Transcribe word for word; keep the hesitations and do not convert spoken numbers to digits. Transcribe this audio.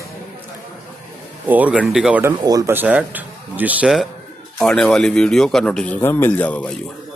और घंटी का बटन ऑल पर सेट, जिससे आने वाली वीडियो का नोटिफिकेशन मिल जाए भाइयों।